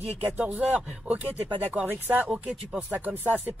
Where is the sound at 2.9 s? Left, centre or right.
Right.